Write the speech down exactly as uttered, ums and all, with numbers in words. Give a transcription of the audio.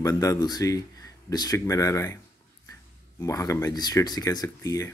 बंदा दूसरी डिस्ट्रिक्ट में रह रहा है, वहाँ का मजिस्ट्रेट से कह सकती है।